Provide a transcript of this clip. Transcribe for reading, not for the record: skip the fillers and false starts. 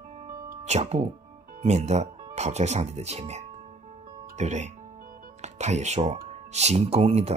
脚步，免得跑在上帝的前面，对不对？他也说，行公义的。